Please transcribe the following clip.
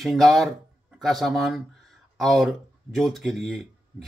श्रृंगार का सामान और जोत के लिए।